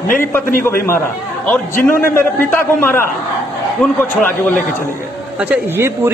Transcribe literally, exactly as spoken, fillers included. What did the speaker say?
मेरी पत्नी को भी मारा और जिन्होंने मेरे पिता को मारा उनको छुड़ा के वो लेके चले गए। अच्छा, ये पूरी।